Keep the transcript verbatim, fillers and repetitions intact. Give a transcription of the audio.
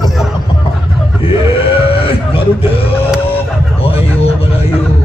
Eh, Garuda. Ayo, Melayu.